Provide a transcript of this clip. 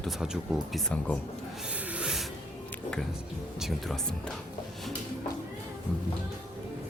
또 사주고 비싼 거. 그래서 지금 들어왔습니다.